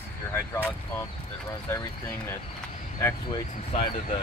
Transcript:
Your hydraulic pump that runs everything that actuates inside of the